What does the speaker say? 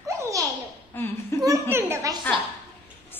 കുഞ്ഞേലു. കുണ്ടുണ്ട് പക്ഷേ.